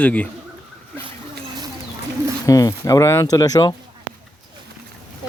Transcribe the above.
আবরান চলে এসো।